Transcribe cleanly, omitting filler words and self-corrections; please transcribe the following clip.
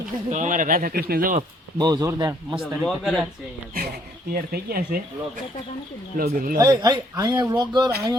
તો અમારા રાધા કૃષ્ણ જો બહુ જોરદાર મસ્ત રીતે તૈયાર થઈ ગયા છે. બ્લોગર. અહીંયા વ્લોગર, અહીંયા.